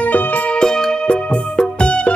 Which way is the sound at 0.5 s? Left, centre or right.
Centre.